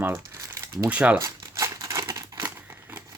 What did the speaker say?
Musiala.